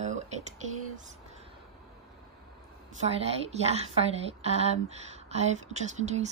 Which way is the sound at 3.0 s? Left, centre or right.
Centre.